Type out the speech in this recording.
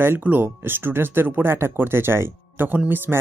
গুলো স্টুডেন্টসদের উপর অ্যাটাক করতে চায়। তখন মিস।